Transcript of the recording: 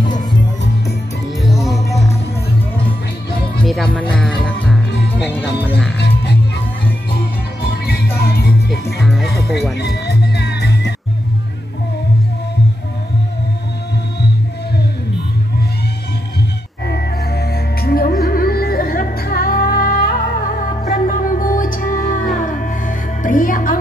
นี่ค่ะ มีรำมนานะคะ วงรำมนา ปิดท้ายขบวนค่ะ ខ្ញុំលើហត្ថាប្រណម្យបូជាព្រះ។